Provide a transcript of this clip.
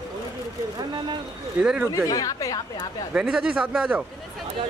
इधर ही रुक जाइए। यहाँ पे, यहाँ पे, यहाँ पे। वेनिशा जी साथ में आ जाओ।